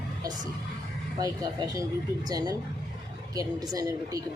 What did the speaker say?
80۔ Faika fashion YouTube channel, Kiran designer boutique.